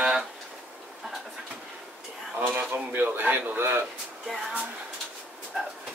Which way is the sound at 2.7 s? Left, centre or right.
Right.